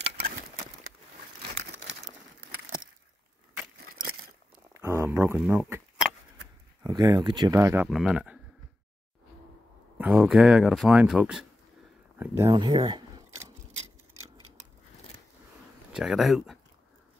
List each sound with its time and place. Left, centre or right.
2.0 s a sound: right
4.7 s a sound: centre
6.8 s speech: centre
9.9 s speech: centre
12.2 s camera: centre
15.9 s speech: centre